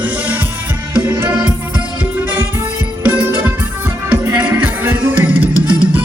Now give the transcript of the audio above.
แข็งจัดเลยช่วงนี้